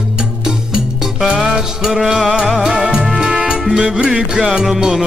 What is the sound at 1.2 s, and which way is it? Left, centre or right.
Music, centre.